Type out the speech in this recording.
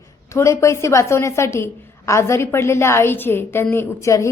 थोडे पैसे वाचवण्यासाठी आजारी पडलेल्या आईचे त्यांनी उपचारही.